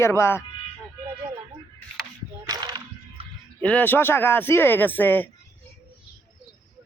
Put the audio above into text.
বা এটা শশা গাছই হয়ে গেছে।